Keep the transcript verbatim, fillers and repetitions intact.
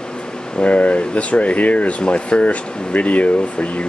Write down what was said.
Alright, this right here is my first video for you.